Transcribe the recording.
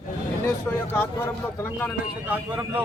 NSO యొక్క ఆధ్వర్యంలో, Telangana NSO యొక్క ఆధ్వర్యంలో.